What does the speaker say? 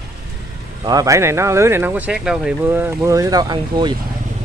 Rồi bẫy này nó lưới này nó không có xét đâu thì mưa mưa chứ đâu ăn thua gì.